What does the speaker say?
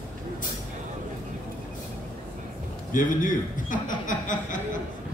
Bienvenue.